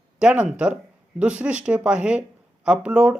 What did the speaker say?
त्यानंतर दुसरी स्टेप आहे अपलोड.